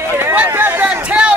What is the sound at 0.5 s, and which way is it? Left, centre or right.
Speech, right.